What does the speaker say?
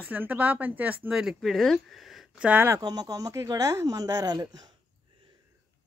అసలు ఎంత బాగా పనిచేస్తుందో లిక్విడ్. చాలా కొమ్మ కొమ్మకి కూడా మందారాలు.